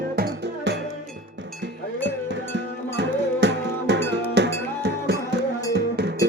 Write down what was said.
Krishna Hare Hare Rama Hare Rama Rama Rama Hare Hare.